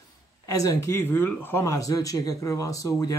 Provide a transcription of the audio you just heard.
Ezen kívül, ha már zöldségekről van szó, ugye